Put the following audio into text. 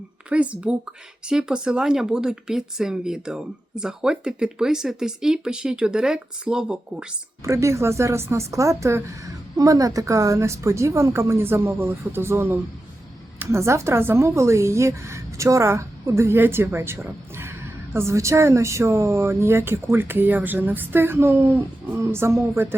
Фейсбук. Всі посилання будуть під цим відео. Заходьте, підписуйтесь і пишіть у директ слово "курс". Прибігла зараз на склад. У мене така несподіванка, мені замовили фотозону на завтра, замовили її вчора о 9 вечора. Звичайно, що ніякі кульки я вже не встигну замовити.